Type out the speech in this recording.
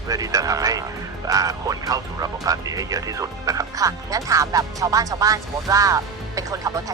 เพื่อที่จะทำให้ คนเข้าสู่ระบบภาษีให้เยอะที่สุดนะครับ ค่ะ งั้นถามแบบชาวบ้านชาวบ้านสมมติว่าเป็นคนขับรถแท็ก